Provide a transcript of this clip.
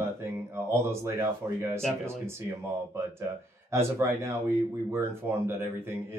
Thing, all those laid out for you guys, so you guys can see them all. But as of right now, we were informed that everything